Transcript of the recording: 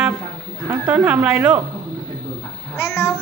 บน้องต้นทำอะไรลูก แม่น้อง